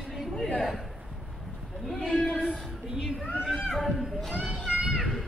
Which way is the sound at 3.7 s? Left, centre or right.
Centre.